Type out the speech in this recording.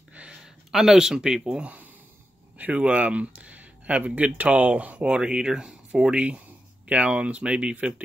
I know some people who have a good tall water heater, 40 gallons, maybe 50.